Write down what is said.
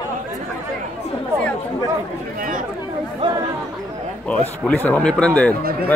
Oh, esses polícias vão me prender.